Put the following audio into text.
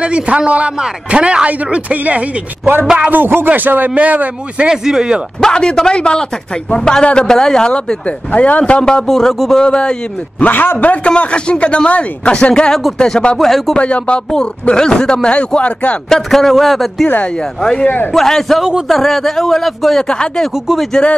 Intaa noolaa ma arag kaneeca idin cunta ilaahayda. War bacduu ku gashaday meeday muu isaga siibay iyada? Bacdii dabayl baa la tagtay. War bacdaada balaaya ha la bide, ayaantan baabuurra guboobaa yimid. Maxaa beledka maa qashinka dhammaadi? Qashankaa ha gubtay. Shabaab waxay gubayaan baabuur dhuxul sida mahay ku arkaan, dadkana waaba dilaayaan. Waxayse ugu dareeday awal Afgooye ka xaggay ku gubi jireen.